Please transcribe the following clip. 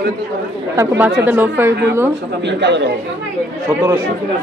তারপর বাচ্চাদের লোফারগুলো 1700।